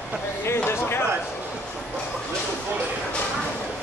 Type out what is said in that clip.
Hey, this counts.